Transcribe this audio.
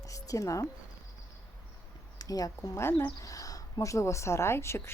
Стіна, як у мене, можливо, сарайчик.